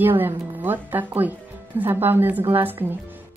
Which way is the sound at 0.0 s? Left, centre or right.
Right.